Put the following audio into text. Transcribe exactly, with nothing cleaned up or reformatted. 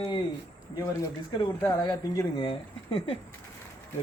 இங்கே பாருங்க, பிஸ்கட் கொடுத்தா அழகாக திங்கிடுங்க.